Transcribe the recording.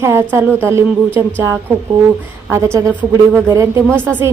खेळायला चालू होता, लिंबू चमचा, खो खो, त्याच्यानंतर फुगडी वगैरे. आणि ते मस्त असं.